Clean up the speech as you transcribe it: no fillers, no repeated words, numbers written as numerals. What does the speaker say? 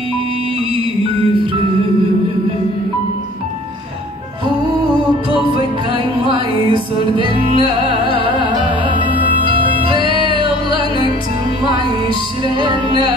O povo é quem mais ordena pela noite mais serena.